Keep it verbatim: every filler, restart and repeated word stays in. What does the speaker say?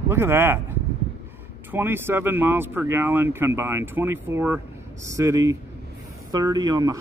Look at that. twenty-seven miles per gallon combined, twenty-four city, thirty on the